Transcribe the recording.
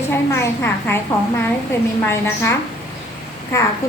ใช้ไมค์ค่ะ ขายของมาไม่เคยมีไมค์นะคะ ค่ะคุณ